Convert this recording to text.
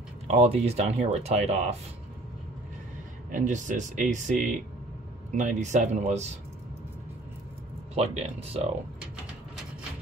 All these down here were tied off, and just this AC97 was plugged in. So.